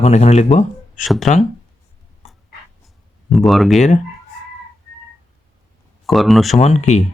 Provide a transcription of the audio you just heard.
এখন এখানে লিখব সুতরাং বর্গের কর্ণ সমান কি?